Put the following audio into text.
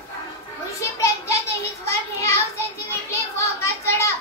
Munshi Premchand his work have sensibly focused.